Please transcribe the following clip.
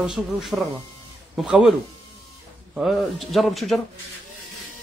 شوف واش فرغنا، ما بقى والو. جرب شو جرب.